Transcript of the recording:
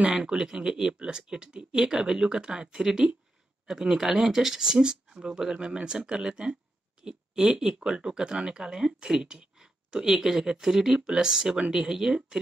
9 को लिखेंगे a plus 8d। ए का वैल्यू कितना है 3d, अभी निकाले हैं जस्ट सिंस, हम लोग बगल में मेंशन कर लेते हैं कि a equal to कितना निकाले हैं 3d। तो a के जगह 3d plus 7d है ये,